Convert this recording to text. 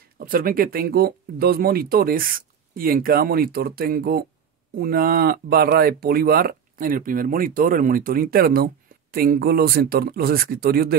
Observen que tengo dos monitores y en cada monitor tengo una barra de Polybar. En el primer monitor, el monitor interno, tengo los escritorios de